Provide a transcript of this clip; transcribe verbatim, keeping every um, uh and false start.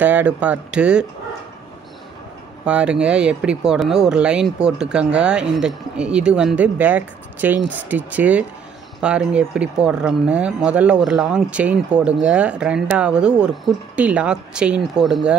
Third part பாருங்கள் எப்படி போடணும். ஒரு லைன் போட்டுக்கோங்க. இந்த இது வந்து back chain stitch. பாருங்கள் எப்படி போடுறோம்னு. முதல்ல ஒரு லாங் செயின் போடுங்க, ரெண்டாவது ஒரு குட்டி லாக் செயின் போடுங்க.